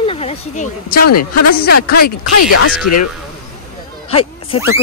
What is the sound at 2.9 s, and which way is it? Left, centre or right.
Speech, left.